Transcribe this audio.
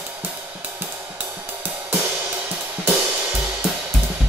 (no speech)